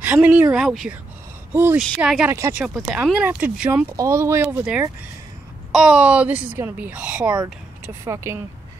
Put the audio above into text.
How many are out here? Holy shit, I got to catch up with it. I'm going to have to jump all the way over there. Oh, this is going to be hard to fucking...